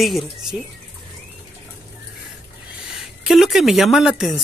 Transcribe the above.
Tigre, ¿sí? ¿Qué es lo que me llama la atención?